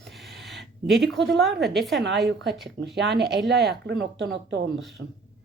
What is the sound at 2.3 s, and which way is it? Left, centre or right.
Speech, right.